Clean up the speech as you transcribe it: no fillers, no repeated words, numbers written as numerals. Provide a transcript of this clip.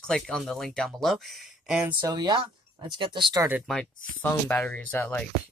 Click on the link down below. And so yeah, let's get this started. My phone battery is at like